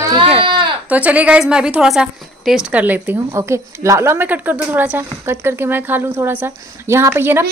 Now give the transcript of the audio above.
ठीक है। तो चलिए गाइज मैं भी थोड़ा सा टेस्ट कर लेती हूँ। ओके लाओ लाओ मैं कट कर दूँ थोड़ा सा, कट करके मैं खा लूँ थोड़ा सा। यहाँ पे ये ना।